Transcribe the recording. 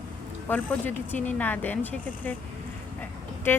অল্প যদি চিনি না দেন সেক্ষেত্রে।